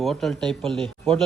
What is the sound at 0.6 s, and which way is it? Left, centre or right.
Speech, centre.